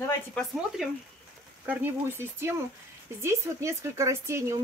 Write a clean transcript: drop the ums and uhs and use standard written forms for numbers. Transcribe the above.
Давайте посмотрим корневую систему. Здесь вот несколько растений. У